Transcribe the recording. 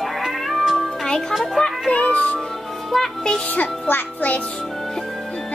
I caught a flatfish. Flatfish. Flatfish.